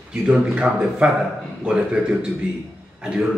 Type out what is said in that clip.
You don't become the father God expects you to be. And you don't.